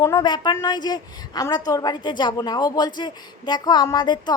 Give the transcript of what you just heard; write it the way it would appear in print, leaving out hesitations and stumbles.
কোনো ব্যাপার নয় যে আমরা তোর বাড়িতে যাব না। ও বলছে দেখো আমাদের তো।